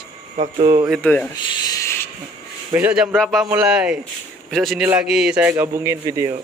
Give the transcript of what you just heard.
Waktu itu ya. Besok jam berapa mulai? Besok sini lagi saya gabungin video.